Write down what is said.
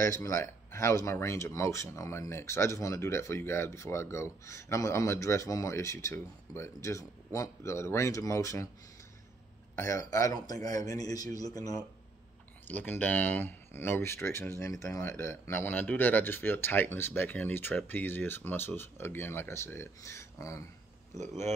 Ask me like, how is my range of motion on my neck? So I just want to do that for you guys before I go. And I'm gonna address one more issue too, but just one, the range of motion. I don't think I have any issues looking up, looking down, no restrictions, anything like that. Now when I do that, I just feel tightness back here in these trapezius muscles. Again, like I said, look left.